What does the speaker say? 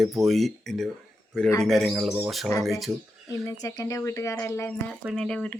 പോയി എന്റെ പരിപാടിയും കാര്യങ്ങളിലൊക്കെ ഭക്ഷണം കഴിച്ചു. ഇന്ന് ചെക്കന്റെ വീട്ടുകാരല്ല, ഇന്ന് പെണ്ണിന്റെ വീട്ടുകാർ.